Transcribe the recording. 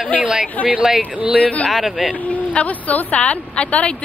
Let me like live out of it. I was so sad. I thought I did.